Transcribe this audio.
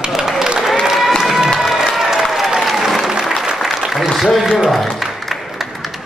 And it serves you right.